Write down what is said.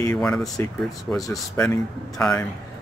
One of the secrets was just spending time.